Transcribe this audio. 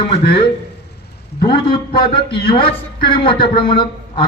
मध्ये दूध उत्पादक युवा शेतकरी मोठ्या प्रमाणात.